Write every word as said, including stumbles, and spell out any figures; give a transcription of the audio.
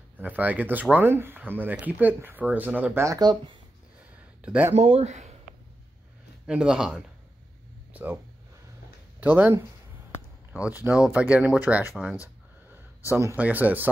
And if I get this running, I'm gonna keep it for as another backup to that mower and to the Honda. So, till then, I'll let you know if I get any more trash finds. Some, like I said, some.